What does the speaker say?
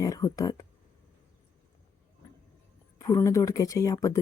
तयार होतात. पूर्ण दोडक्याच्या या पद्धतीने.